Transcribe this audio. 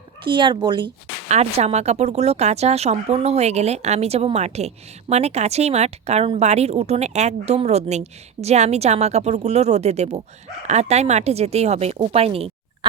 কি আর বলি। আর জামা কাপড়গুলো কাচা সম্পূর্ণ হয়ে গেলে আমি যাব মাঠে, মানে কাছেই মাঠ, কারণ বাড়ির উঠোনে একদম রোদ নেই যে আমি জামা কাপড়গুলো রোদে দেবো, আর তাই মাঠে যেতেই হবে, উপায় নেই।